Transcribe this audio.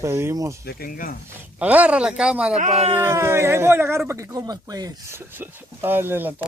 Pedimos. Agarra la cámara, padre. Ay, ahí voy, la agarro para que comas, pues. Dale la.